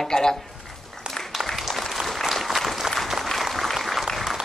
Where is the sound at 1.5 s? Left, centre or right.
Centre.